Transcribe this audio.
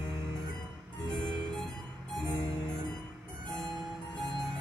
(no speech)